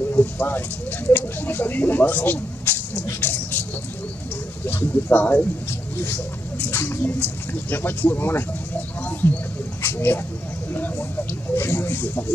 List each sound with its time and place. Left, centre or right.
0.1 s speech: left
3.2 s vehicle: left
4.6 s speech: left
7.0 s speech: left